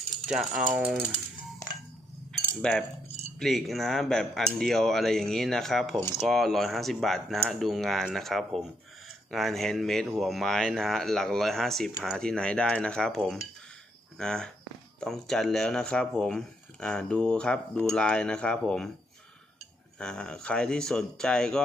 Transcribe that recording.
จะเอา แบบปลีกนะแบบอันเดียวอะไรอย่างนี้นะครับผมก็150 บาทนะดูงานนะครับผม งาน handmade หัวไม้นะฮะหลัก150หาที่ไหนได้นะครับผม นะ ต้องจัดแล้วนะครับผม ดูครับดูลายนะครับผม ใครที่สนใจก็